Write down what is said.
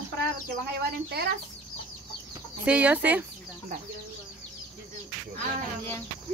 Comprar, que van a llevar enteras. Sí, yo sí. Ah, bien.